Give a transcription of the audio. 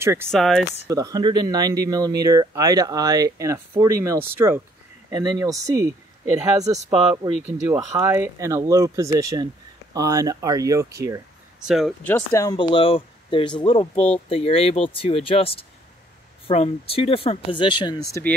Metric size with 190 millimeter eye to eye and a 40 mil stroke. And then you'll see it has a spot where you can do a high and a low position on our yoke here. So just down below, there's a little bolt that you're able to adjust from two different positions to be